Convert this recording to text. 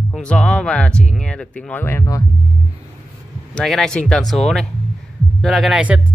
Không rõ và chỉ nghe được tiếng nói của em thôi. Đây, cái này chỉnh tần số này. Tức là cái này sẽ.